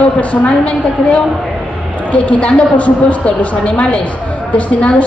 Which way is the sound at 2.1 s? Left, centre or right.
Left.